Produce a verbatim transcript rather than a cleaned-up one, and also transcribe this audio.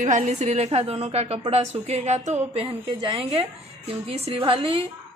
श्रीभाली श्रीलेखा दोनों का कपड़ा सूखेगा तो वो पहन के जाएंगे, क्योंकि श्रीभाली।